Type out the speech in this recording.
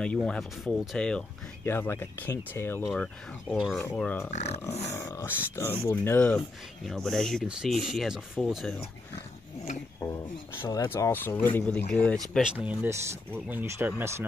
You won't have a full tail. You have like a kink tail or a little nub, you know. But as you can see, she has a full tail. So that's also really, really good, especially in this, when you start messing